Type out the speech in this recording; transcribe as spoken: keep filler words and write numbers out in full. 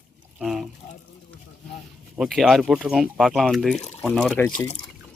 ஆ, okay, ஆறு போட்டிருக்கோம். பார்க்கலாம் வந்து ஒன் ஹவர் கழிச்சு.